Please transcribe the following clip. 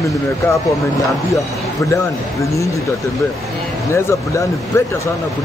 Nimekaa hapo, wameniambia plan venye inchi itatembea. Naweza plan better sana.